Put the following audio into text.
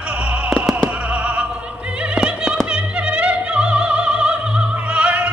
Ancora.